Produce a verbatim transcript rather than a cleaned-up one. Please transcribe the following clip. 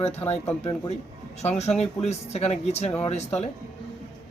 থানায় কমপ্লেন করি। সঙ্গে সঙ্গেই পুলিশ সেখানে গিয়েছিলেন ঘটনাস্থলে।